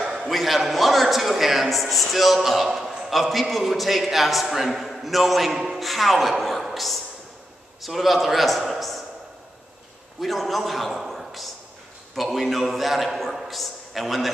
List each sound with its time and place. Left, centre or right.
0.3 s a man's voice: centre
10.2 s a man's voice: centre